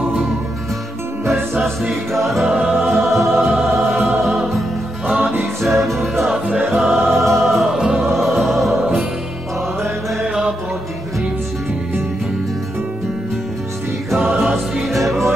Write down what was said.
Μέσα στη χαρά άνοιξε μου τα φτερά, πάρε με από την θλίψη στη χαρά, στην ευλογία.